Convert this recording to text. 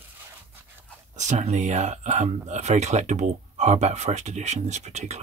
Certainly a very collectible hardback first edition, this particular.